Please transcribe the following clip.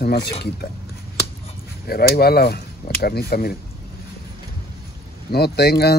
Es más chiquita. Pero ahí va la carnita, miren. No tengan.